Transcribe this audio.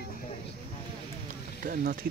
No thib.